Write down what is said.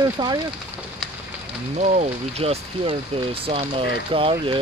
Fire? No, we just heard some car, yeah.